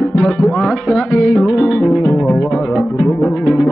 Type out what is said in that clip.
Markuu aasaeyo awaara ku rogo.